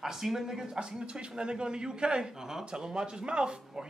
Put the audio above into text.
I seen the nigga. I seen the tweets from that nigga in the UK. Tell him watch his mouth, or